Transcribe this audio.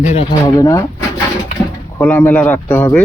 রাখা হবে না, খোলামেলা রাখতে হবে।